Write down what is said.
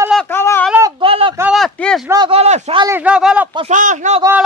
ગોલો ખાવા હાલો, ગોલો ખાવા. 30 નો ગોલો, 40 નો ગોલો, 50 નો ગોલો.